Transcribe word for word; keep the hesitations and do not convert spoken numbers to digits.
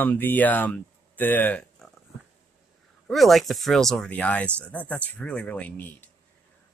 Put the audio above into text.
Um, the, um, the, I really like the frills over the eyes, though. That, that's really, really neat.